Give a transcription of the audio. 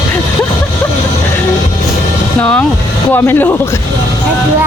น้องกลัวไหมลูก ไม่กลัว